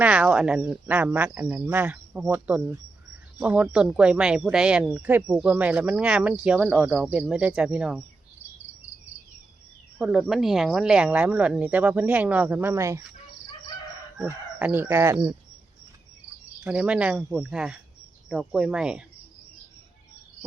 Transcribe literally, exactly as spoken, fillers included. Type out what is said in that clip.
น้าเอาอันนั้นน้ำมักอันนั้นมามาหดต้น มาหดต้นกล้วยไม้ผู้ใดอันเคยปลูกกล้วยไม้แล้วมันงามมันเขียวมันออกดอกเป็นไม่ได้จ้ะพี่น้อง คนรถมันแห้งมันแรงหลายมันหลดอันนี้แต่ว่าเพิ่นแห้งนอขึ้นมาใหม่ โอ้อันนี้ก็อัน วันนี้มานั่งพูนค่ะ ดอกกล้วยไม้